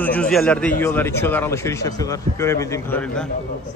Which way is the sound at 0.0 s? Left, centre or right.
Centre.